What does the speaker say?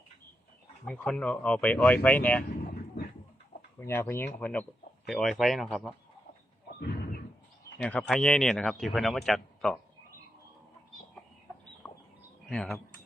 มีคนเอาไปอ้อยไฟเนี่ย ผู้หญิงผู้หญิงเพิ่นเอาไปอ้อยไฟเนาะครับเนาะ เนี่ยครับไผ่ใหญ่เนี่ยนะครับ ที่เพิ่นเอามาจากตอก เนี่ยครับ